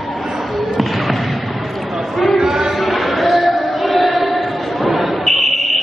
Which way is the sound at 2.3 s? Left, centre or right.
Centre.